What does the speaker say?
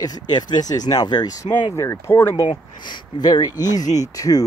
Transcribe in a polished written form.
If this is now very small, very portable, very easy to